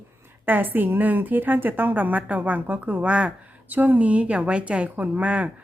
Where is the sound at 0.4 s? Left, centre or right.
Right.